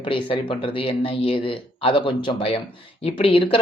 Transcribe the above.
எப்படி சரி பண்ணுறது, என்ன ஏது, அதை கொஞ்சம் பயம். இப்படி இருக்கிற.